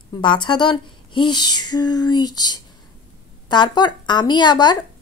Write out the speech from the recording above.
বাছাধন হিস। তারপর আমি আবার।